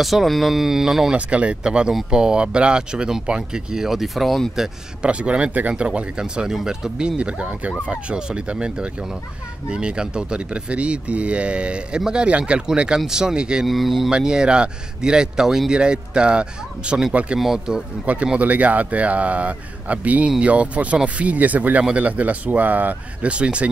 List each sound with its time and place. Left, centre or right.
0.0 s speech: centre
1.1 s speech: right; by 4.6 s centre
5.0 s speech: centre
13.7 s speech: centre
17.4 s speech: centre
18.0 s speech: right